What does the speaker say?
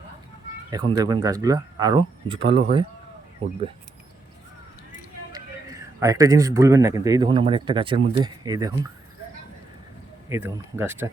এখন দেখবেন গাছগুলো আরও ঝোপালো হয়ে উঠবে। আর একটা জিনিস ভুলবেন না কিন্তু, এই দেখুন আমার একটা গাছের মধ্যে, এই দেখুন গাছটা।